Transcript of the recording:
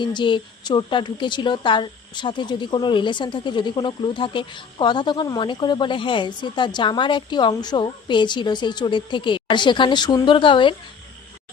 যে চোরটা ঢুকেছিল তার সাথে যদি কোনো রিলেশন থাকে, যদি কোনো ক্লু থাকে। কথা তখন মনে করে বলে, হ্যাঁ, সে তার জামার একটি অংশ পেয়েছিল সেই চোরের থেকে, আর সেখানে সুন্দরগাঁওয়ের।